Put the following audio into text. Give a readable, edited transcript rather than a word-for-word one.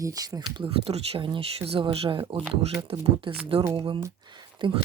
Магічний вплив, втручання, що заважає одужати, бути здоровими. Тим,